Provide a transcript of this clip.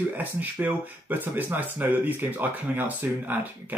Essen Spiel, but it's nice to know that these games are coming out soon and get